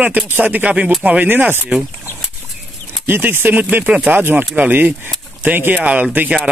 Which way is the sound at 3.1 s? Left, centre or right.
Right.